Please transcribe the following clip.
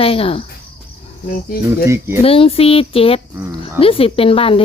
ก็ 147 147 147 หรือสิเป็นบ้าน